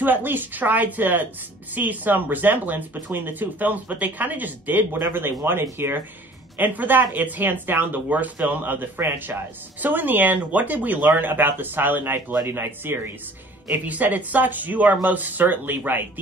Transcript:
To at least try to see some resemblance between the two films, but they kind of just did whatever they wanted here. And for that, it's hands down the worst film of the franchise. So in the end, what did we learn about the Silent Night, Bloody Night series? If you said it sucks, you are most certainly right.